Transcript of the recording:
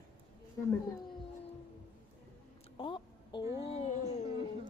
Hvem er det? Åh. Oh.